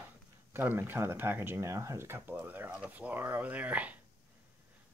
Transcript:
Got them in kind of the packaging now. There's a couple over there on the floor over there.